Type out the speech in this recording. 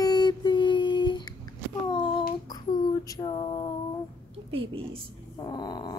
Baby. Oh, Cujo. Babies. Oh.